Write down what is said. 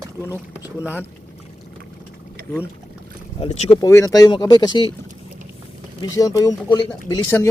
Yun oh, sa unahan. Yun. Let's go, pauwi na tayo mga kabay kasi bilisan pa yung paguli na. Bilisan.